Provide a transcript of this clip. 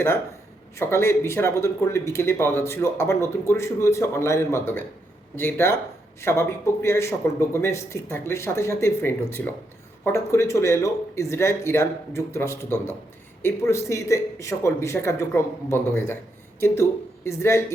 না, সকালে ভিসার আবেদন করলে বিকেলে পাওয়া যাচ্ছিল। আবার নতুন করে শুরু হয়েছে অনলাইনের মাধ্যমে, যেটা স্বাভাবিক প্রক্রিয়ায় সকল ডকুমেন্টস ঠিক থাকলে সাথে সাথে প্রিন্ট হচ্ছিল। হঠাৎ করে চলে এলো ইসরায়েল ইরান যুক্তরাষ্ট্র দ্বন্দ্ব। এই পরিস্থিতিতে সকল ভিসা কার্যক্রম বন্ধ হয়ে যায়। কিন্তু ইসরায়েল